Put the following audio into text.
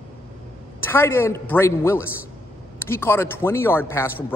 Tight end Brayden Willis. He caught a 20-yard pass from